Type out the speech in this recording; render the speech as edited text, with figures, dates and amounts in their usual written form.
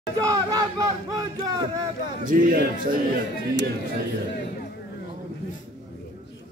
جو رهبر منهنجو رهبر. G M Syed, G M Syed.